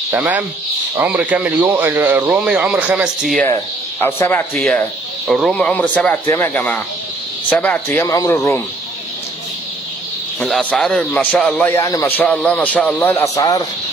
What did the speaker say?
تمام. عمر كام اليوم الرومي؟ عمر 5 أيام أو 7 أيام. الرومي عمر 7 أيام يا جماعة، 7 أيام عمر الرومي. الأسعار ما شاء الله، يعني ما شاء الله ما شاء الله الأسعار.